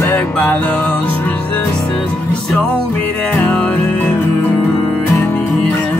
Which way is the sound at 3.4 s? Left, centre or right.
Centre.